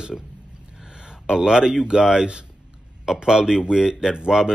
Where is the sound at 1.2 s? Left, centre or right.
Right.